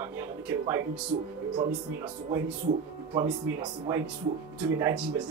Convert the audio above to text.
Me, I'm why you so. You promised me not so when you so. You promised me not so when you so. You told me that G was.